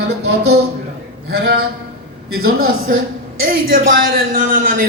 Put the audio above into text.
তাহলে কত ভেড়া কি জন্য আসছে? এই যে বাইরের নানা নানি।